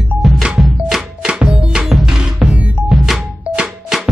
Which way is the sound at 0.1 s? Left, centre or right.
Right.